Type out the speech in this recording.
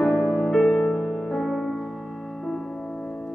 (no speech)